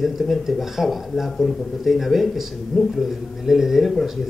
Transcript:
Evidentemente bajaba la apolipoproteína B, que es el núcleo del LDL, por así